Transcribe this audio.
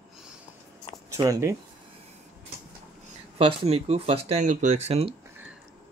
చూడండి, ఫస్ట్ మీకు first angle projection.